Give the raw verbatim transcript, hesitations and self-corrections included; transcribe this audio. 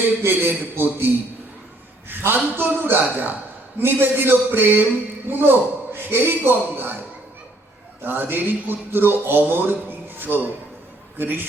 পেলেন পতি। শান্তনু রাজা নিবেদিল প্রেম পুনঃ সেই গঙ্গায়। তাদেরই পুত্র অমর ভীষ্ম কৃষ্ণ।